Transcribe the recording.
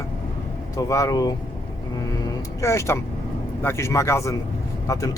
towaru gdzieś tam na jakiś magazyn na tym.